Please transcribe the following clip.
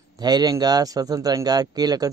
ధైర్యంగా, స్వతంత్రంగా కీలక.